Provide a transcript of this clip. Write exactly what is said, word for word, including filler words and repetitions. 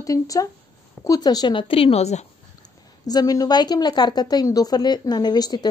Животинче куцаше на три нозе. Заминувајќи, млекарката им дофрли на невештите.